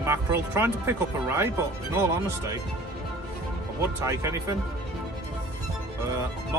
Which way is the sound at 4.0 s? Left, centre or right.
Centre.